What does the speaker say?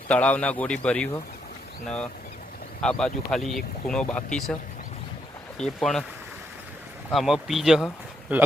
તળાવના ગોળી ભર્યું હ અને આ બાજુ ખાલી એક ખૂણો બાકી છે, એ પણ આમાં પી જહ.